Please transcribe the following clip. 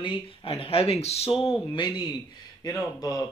And having so many, you know,